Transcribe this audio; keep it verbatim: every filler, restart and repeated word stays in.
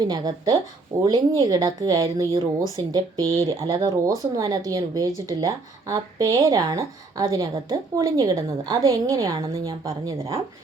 ഇതിനകത്ത് ഒളിഞ്ഞു കിടക്കുകയായിരുന്നു ഈ റോസിന്റെ പേര്. അല്ലാതെ റോസൊന്നും അതിനകത്ത് ഞാൻ ഉപയോഗിച്ചിട്ടില്ല. ആ പേരാണ് അതിനകത്ത് ഒളിഞ്ഞു കിടന്നത്. അതെങ്ങനെയാണെന്ന് ഞാൻ പറഞ്ഞു തരാം.